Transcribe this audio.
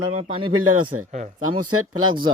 আমার পানি ফিল্টার আছে, চামচ সেট, ফ্লাক্স।